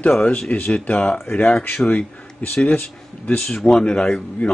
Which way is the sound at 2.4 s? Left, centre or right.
Left.